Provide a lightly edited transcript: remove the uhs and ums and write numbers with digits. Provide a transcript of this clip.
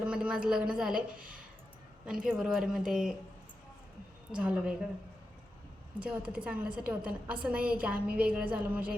मध्ये माझं लग्न झालं आहे आणि फेब्रुवारीमध्ये झालं वेगळं. जे होतं ते चांगल्यासाठी होतं ना. असं नाही आहे की आम्ही वेगळं झालो म्हणजे.